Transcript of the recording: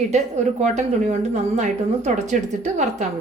ഒരു കോട്ടൺ തുണി കൊണ്ട് നന്നായിട്ടൊന്ന് തുടച്ചെടുത്തിട്ട് വറുത്താൽ മതി.